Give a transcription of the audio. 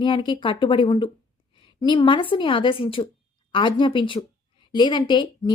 నిర్ణయానికి కట్టుబడి ఉండు. నీ మనసుని ఆదేశించు, ఆజ్ఞాపించు. లేదంటే నీ